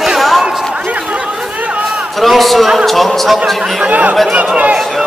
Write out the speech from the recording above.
트라우스 정성진이 5분 매트 앞으로 와주세요.